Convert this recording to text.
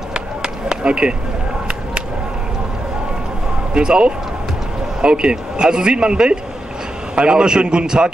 Okay. Nimm es auf? Okay. Also sieht man ein Bild? Einen wunderschönen guten Tag.